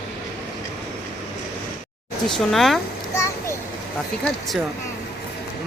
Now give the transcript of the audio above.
সোনা, কফি খাচ্ছ?